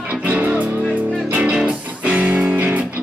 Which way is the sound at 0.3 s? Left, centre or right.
Right.